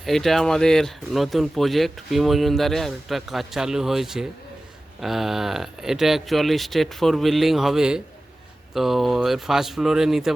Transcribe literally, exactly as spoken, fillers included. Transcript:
এটা আমাদের নতুন প্রজেক্ট পি মজুমদারে একটা কাজ চালু হয়েছে। এটা actually state four building হবে, তো এর ফার্স্ট ফ্লোরে নিতে।